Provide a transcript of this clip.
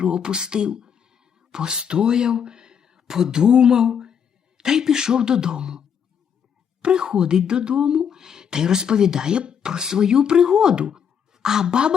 Опустив. Постояв, подумав та й пішов додому. Приходить додому та й розповідає про свою пригоду. А баба